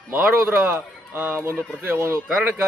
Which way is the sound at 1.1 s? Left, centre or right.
Right.